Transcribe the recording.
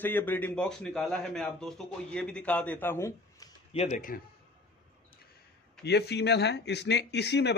से ये breeding box निकाला है, मैं आप दोस्तों को ये भी दिखा देता हूं। ये देखें, ये फीमेल है, इसने इसी में।